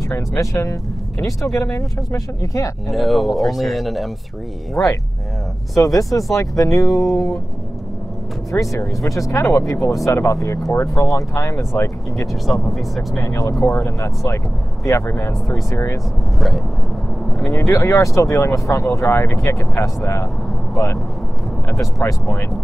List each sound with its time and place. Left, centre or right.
0.1 s speech: left
2.9 s speech: centre
5.9 s speech: left
8.5 s speech: left
12.6 s speech: centre
13.2 s speech: left
15.0 s speech: left
16.3 s speech: centre
17.5 s speech: left